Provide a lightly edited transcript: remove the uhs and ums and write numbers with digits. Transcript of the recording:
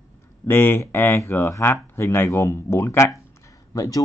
D, E, G, H. Hình này gồm 4 cạnh. Vậy chu